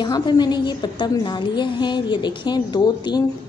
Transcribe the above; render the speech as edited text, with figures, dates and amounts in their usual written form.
यहाँ पर मैंने ये पत्ता बना लिया है। ये देखें 2-3।